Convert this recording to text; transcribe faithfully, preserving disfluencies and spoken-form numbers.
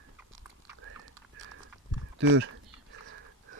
Dur.